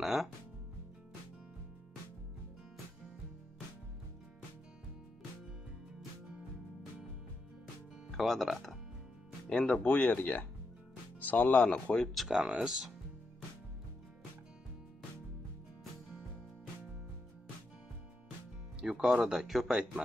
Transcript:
Kvadrati. Endi bu yerga sonlarni qo'yib chiqamiz. Yuqorida ko'paytma.